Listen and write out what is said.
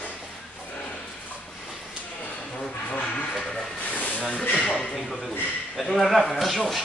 Quedan 5 segundos. Esto es una ráfaga, ¿no?